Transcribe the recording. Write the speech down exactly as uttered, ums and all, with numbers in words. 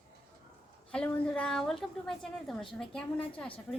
Hello বন্ধুরা, welcome to my channel. তোমরা সবাই কেমন আছো? আশা করি।